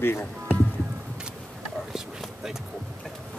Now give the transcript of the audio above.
Being here. All right, sweet. Thank you.